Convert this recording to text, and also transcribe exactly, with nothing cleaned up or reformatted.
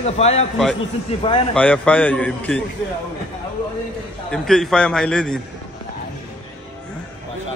Fire, Fire, fire iyo M K. M K iyo Fire maxay leedihiin?